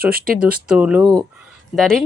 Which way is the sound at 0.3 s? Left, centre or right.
Centre.